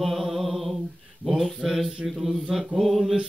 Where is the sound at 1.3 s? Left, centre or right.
Centre.